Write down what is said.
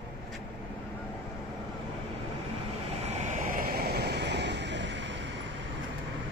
(no speech)